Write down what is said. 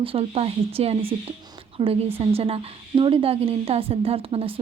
ಸ್ವಲ್ಪ ಹೆಚ್ಚೇ ಅನಿಸಿತ್ತು. ಹುಡುಗಿ ಸಂಜನಾ ನೋಡಿದಾಗಿನಿಂದ ಸಿದ್ಧಾರ್ಥ್ ಮನಸ್ಸು.